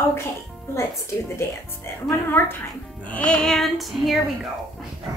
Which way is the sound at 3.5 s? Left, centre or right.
Centre.